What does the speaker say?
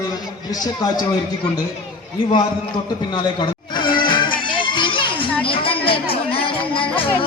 ദൃശ്യക്കാഴ്ചകൾ ഒരുക്കിക്കൊണ്ട് ഈ വാഹനത്തിന് തൊട്ട് പിന്നാലെ കടന്നു. പിന്നെ നിന്നെ തന്നെ പുണരുന്നല്ലോ.